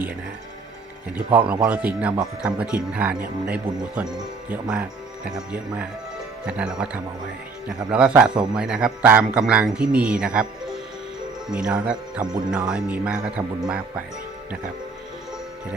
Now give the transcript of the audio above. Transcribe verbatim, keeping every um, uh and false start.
นะฮะ อย่างที่พ่อหลวงพ่อฤาษีนำบอกทำกฐินทานเนี่ยมันได้บุญกุศลเยอะมากนะครับ เยอะมากจากนั้นเราก็ทำเอาไว้นะครับ แล้วก็สะสมไว้นะครับ ตามกำลังที่มีนะครับ มีน้อยก็ทำบุญน้อย มีมากก็ทำบุญมากไปนะครับ